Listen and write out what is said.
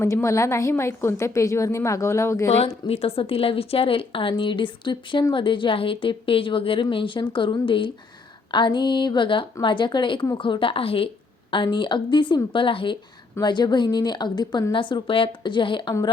म्हणजे मला नाही माहीत कोणत्या पेजवरनी मागवला वगैरे, पण मी तसं तिला विचारेल आणि डिस्क्रिप्शनमध्ये जे आहे ते पेज वगैरे मेन्शन करून देईल. आणि बघा, माझ्याकडे एक मुखवटा आहे आणि अगदी सिम्पल आहे. माझ्या बहिणीने अगदी 50 रुपयात जे आहे.